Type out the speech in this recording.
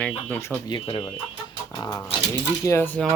একদম সব ইয়ে করে করে। আর এইদিকে আছে আমার।